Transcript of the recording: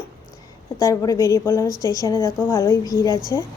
তারপরে বেরিয়ে পড়লাম স্টেশনে। দেখো ভালোই ভিড় আছে।